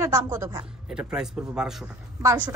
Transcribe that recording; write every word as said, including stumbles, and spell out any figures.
দাম কত ভাই? এটা প্রাইস পড়বে বারোশো টাকা। বারোশো।